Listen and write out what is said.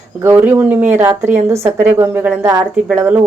ಗೌರಿ ಹುಣ್ಣಿಮೆಯ ರಾತ್ರಿಯಂದು ಸಕ್ಕರೆ ಗೊಂಬೆಗಳಿಂದ ಆರತಿ ಬೆಳಗಲು.